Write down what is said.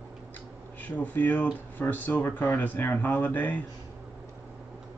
Schofield, first silver card is Aaron Holiday.